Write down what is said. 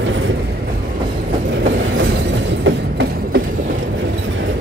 (no speech)